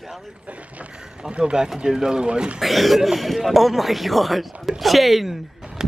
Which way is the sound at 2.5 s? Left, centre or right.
Centre.